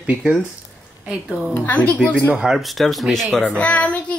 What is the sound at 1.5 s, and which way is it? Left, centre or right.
Speech, left.